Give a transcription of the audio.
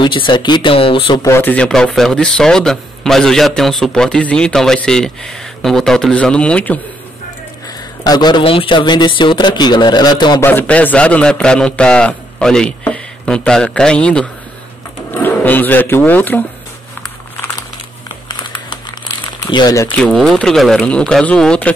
Isso aqui tem um suportezinho para o ferro de solda, mas eu já tenho um suportezinho, então vai ser, não vou estar utilizando muito. Agora vamos já vendo esse outro aqui, galera. Ela tem uma base pesada, né, pra não tá, olha aí, não tá caindo. Vamos ver aqui o outro. E olha aqui o outro, galera. No caso o outro.